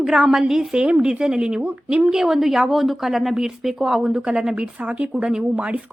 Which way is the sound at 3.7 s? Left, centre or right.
Centre.